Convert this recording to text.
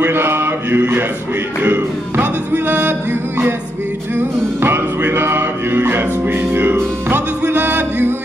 We love you, yes we do. Mothers, we love you, yes we do. Mothers, we love you, yes we do. Mothers, we love you.